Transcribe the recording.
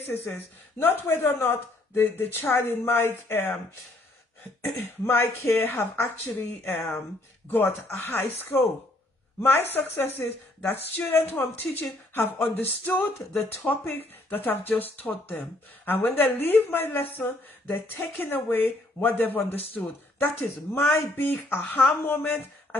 Is not whether or not the child in my care have actually got a high score. My success is that students who I'm teaching have understood the topic that I've just taught them. And when they leave my lesson, they're taking away what they've understood. That is my big aha moment. And